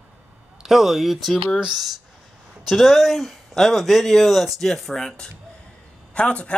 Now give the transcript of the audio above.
Hello YouTubers. Today I have a video that's different. How to